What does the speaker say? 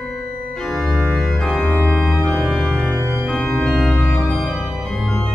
(no speech)